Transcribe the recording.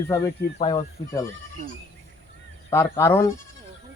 হিসাবে ক্ষীরপাই হসপিটাল। তার কারণ।